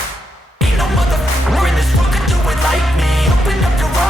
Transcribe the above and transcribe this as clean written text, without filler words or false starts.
Ain't no motherfucker in this world could do it like me. Open up your eyes.